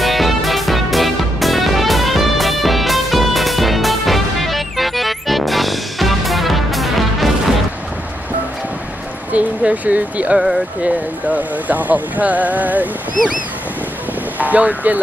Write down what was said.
今天是第二天的早晨，有点冷。